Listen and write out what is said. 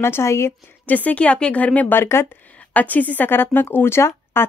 चाहिए, जिससे कि आपके घर में बरकत, अच्छी सी सकारात्मक ऊर्जा।